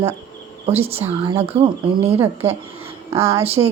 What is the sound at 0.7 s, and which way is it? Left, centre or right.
Speech, right.